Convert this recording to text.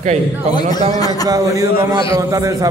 Ok, como no estamos en Estados Unidos, vamos a preguntar del